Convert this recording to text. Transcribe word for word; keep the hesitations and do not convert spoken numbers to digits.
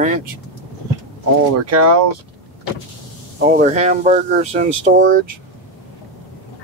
Ranch, all their cows, all their hamburgers in storage.